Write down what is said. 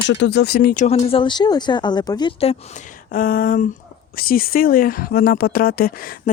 Що тут зовсім нічого не залишилося, але повірте, всі сили вона потратить на.